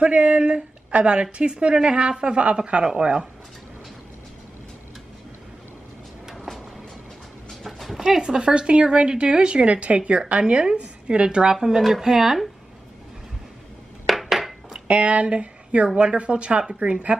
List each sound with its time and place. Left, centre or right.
0.0 s speech: right
6.3 s music: centre
7.6 s a sound: centre
8.2 s speech: right
10.5 s a woman's voice: right
14.0 s dishes: centre
14.9 s speech: right